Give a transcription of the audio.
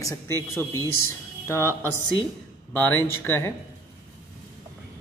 सकते हैं 120/80 12 इंच का है।